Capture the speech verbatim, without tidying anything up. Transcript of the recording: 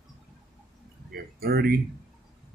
We have thirty.